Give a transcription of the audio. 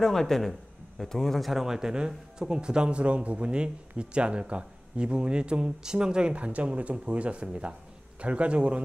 동영상 촬영할 때는 조금 부담스러운 부분이 있지 않을까, 이 부분이 좀 치명적인 단점으로 좀 보여졌습니다. 결과적으로는.